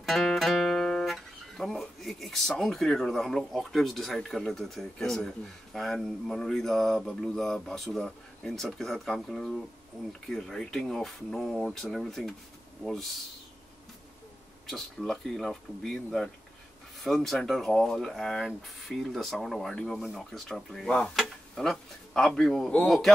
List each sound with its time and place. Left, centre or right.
0.0 s guitar: centre
1.1 s a sound: centre
2.6 s speech: centre
14.7 s speech: centre
19.7 s speech: centre